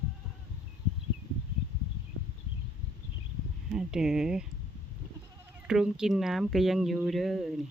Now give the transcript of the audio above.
เด้อ โรงกินน้ำก็ยังอยู่เด้อนี่